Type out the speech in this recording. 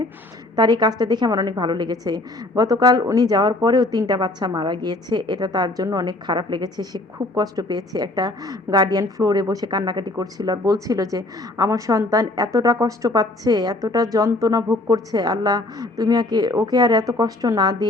তার এই কাজটা দেখে আমার অনেক ভালো লেগেছে। গতকাল উনি যাওয়ার পরেও ৩টা বাচ্চা মারা গিয়েছে। এটা তার জন্য অনেক খারাপ লেগেছে। সে খুব কষ্ট পেয়েছে। একটা গার্ডিয়ান ফ্লোরে বসে কান্নাকাটি করছিল আর বলছিল যে, আমার সন্তান এতটা কষ্ট পাচ্ছে, এতটা যন্ত্রণা ভোগ করছে, আল্লাহ তুমি ওকে আর এত কষ্ট না দিয়ে।